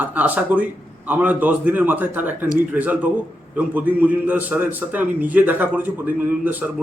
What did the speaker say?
আশা করি আমরা 10 দিনের মাথায় তার একটা নিট রেজাল্ট পাবো। এবং প্রদীপ মজুমদার স্যারের সাথে আমি নিজে দেখা করেছি। প্রদীপ মজুমদার স্যার।